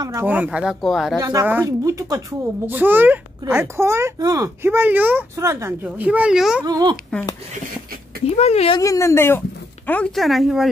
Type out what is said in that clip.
돈은 받았고 알았어. 야, 나 거기 무조건 줘. 먹을 술? 거. 그래. 알코올? 응. 휘발유? 술 한 잔 줘. 휘발유? 응. 응. 휘발유 여기 있는데요. 있잖아, 휘발유.